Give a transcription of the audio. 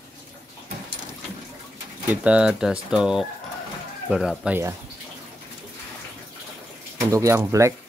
Kita ada stok berapa ya? Untuk yang black.